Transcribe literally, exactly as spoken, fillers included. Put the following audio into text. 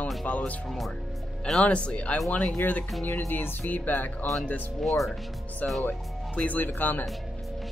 And follow us for more. And honestly, I want to hear the community's feedback on this war, so please leave a comment.